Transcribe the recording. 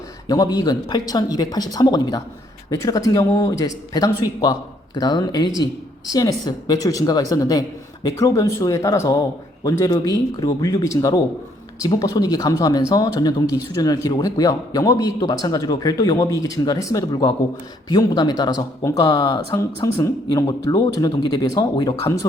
영업이익은 8,283억 원입니다. 매출액 같은 경우 이제 배당 수익과 그 다음 LG, CNS 매출 증가가 있었는데 매크로 변수에 따라서 원재료비 그리고 물류비 증가로 지분법 손익이 감소하면서 전년 동기 수준을 기록을 했고요. 영업이익도 마찬가지로 별도 영업이익이 증가를 했음에도 불구하고 비용 부담에 따라서 원가 상승 이런 것들로 전년 동기 대비해서 오히려 감소.